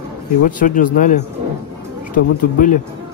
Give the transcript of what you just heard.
И вот сегодня узнали, что мы тут были.